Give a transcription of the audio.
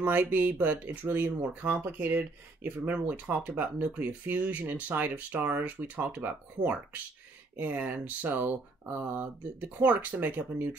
Might be, but it's really more complicated. If you remember, we talked about nuclear fusion inside of stars. We talked about quarks. And so the quarks that make up a